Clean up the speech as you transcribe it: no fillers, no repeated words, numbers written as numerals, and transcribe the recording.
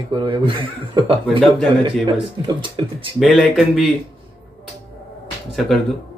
करो। दब जाना चाहिए बस। दब जाना चाहिए। बेल आइकन भी ऐसा कर दो।